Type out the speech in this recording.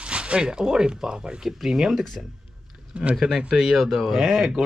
এই ওরে বাবা, কি প্রিমিয়াম দেখছেন। এখানে একটা ইয়েও দেওয়া। হ্যাঁ।